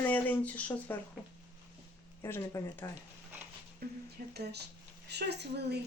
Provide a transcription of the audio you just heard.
На ялинці що зверху? Я вже не пам'ятаю. Я теж. Щось велике.